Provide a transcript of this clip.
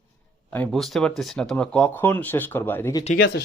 আমি বুঝতে পারতেছি না তোমরা কখন শেষ করবা। এদিকে ঠিক আছে।